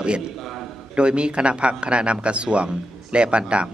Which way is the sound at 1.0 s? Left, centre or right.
Right.